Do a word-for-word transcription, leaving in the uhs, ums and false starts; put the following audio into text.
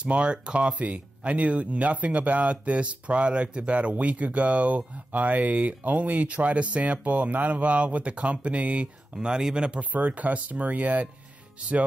Smart Coffee. I knew nothing about this product about a week ago. I only tried a sample. I'm not involved with the company. I'm not even a preferred customer yet. So